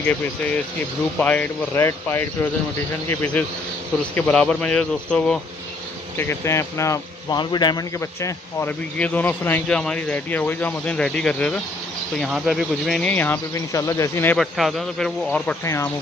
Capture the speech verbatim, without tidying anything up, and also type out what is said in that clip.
के पीसेस, ये blue pied, वो रेड पाइड, फिर उधर म्यूटेशन के पीसेस, फिर उसके बराबर में जो है दोस्तों वो क्या कहते हैं अपना वहाँ भी डायमंड के बच्चे हैं। और अभी ये दोनों फ्लाइंग जो हमारी रेडी हो गई, जो हम उस दिन रेडी कर रहे थे, तो यहाँ पे अभी कुछ भी नहीं है। यहाँ पे भी इंशाल्लाह जैसे ही नए पट्टे आते हैं तो फिर वो और पट्टे यहाँ।